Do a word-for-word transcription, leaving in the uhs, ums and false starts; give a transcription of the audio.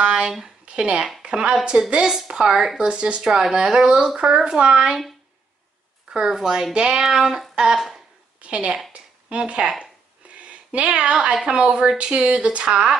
Line, connect. Come up to this part, let's just draw another little curved line, curved line down, up, connect. Okay. Now I come over to the top.